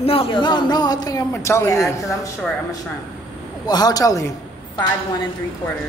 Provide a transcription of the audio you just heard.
No, I think I'm taller than you. Yeah, because I'm short. I'm a shrimp. Well, how tall are you? 5'1 3/4.